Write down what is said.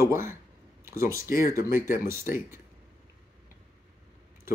Why? Because I'm scared to make that mistake. To